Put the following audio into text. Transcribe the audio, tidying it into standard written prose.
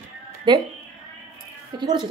দে। তুই কি করেছিস?